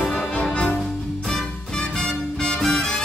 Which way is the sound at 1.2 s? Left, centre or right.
Centre.